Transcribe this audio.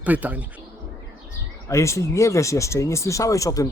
Pytań. A jeśli nie wiesz jeszcze i nie słyszałeś o tym,